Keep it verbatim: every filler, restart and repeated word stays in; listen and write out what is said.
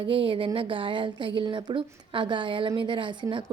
అలాగే ఏదైనా గాయాలు తగిలినప్పుడు ఆ గాయాల మీద రాసిన.